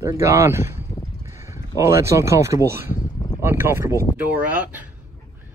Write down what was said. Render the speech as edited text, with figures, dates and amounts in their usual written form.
They're gone. Oh, that's uncomfortable. Uncomfortable. Door out.